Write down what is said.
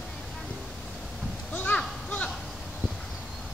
Toda, toda.